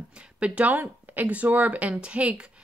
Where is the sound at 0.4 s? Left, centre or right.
Right.